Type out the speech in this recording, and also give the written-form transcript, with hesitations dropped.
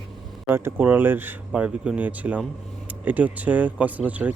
আমরা একটা কোরালের বারবিকিউ নিয়েছিলাম। এটি হচ্ছে কক্সবাজারের।